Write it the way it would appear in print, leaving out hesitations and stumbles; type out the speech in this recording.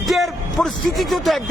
পরিস্থিতিতে তো।